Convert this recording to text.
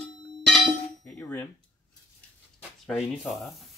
Get your rim, spray your new tyre.